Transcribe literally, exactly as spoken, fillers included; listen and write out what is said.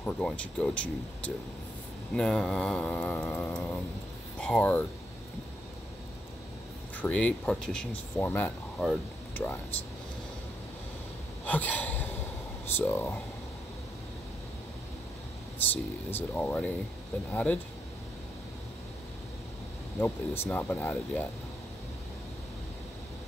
We're going to go to div, no, part, create partitions, format hard drives. Okay, so let's see, is it already been added? Nope, it has not been added yet.